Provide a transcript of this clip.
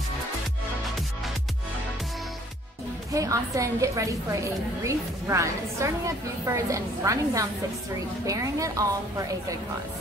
Hey Austin, get ready for a reef run, starting at Buford's and running down 6th Street, bearing it all for a good cause.